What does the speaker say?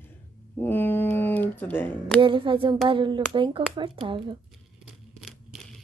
Muito bem. E ele faz um barulho bem confortável.